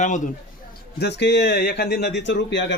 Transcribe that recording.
घरामधून जस काही एखादी नदीचं रूप या.